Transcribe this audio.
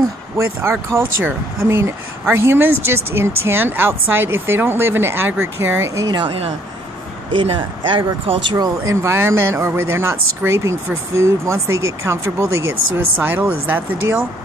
With our culture? I mean, are humans just intent outside if they don't live in an agricare, you know, in a agricultural environment or where they're not scraping for food? Once they get comfortable, they get suicidal. Is that the deal?